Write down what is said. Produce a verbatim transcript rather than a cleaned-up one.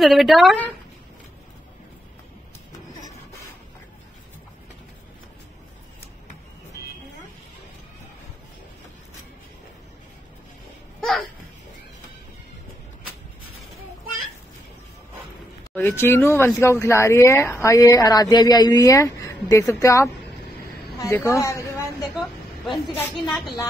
बेटा। ये चीनू वंशिका को खिला रही है और ये आराध्या भी आई हुई है, देख सकते हो आप। देखो देखो वंशिका की नाक।